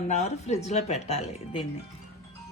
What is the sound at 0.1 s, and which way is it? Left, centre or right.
Speech, left.